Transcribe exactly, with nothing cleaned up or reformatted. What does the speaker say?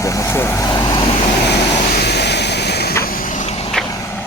Машина.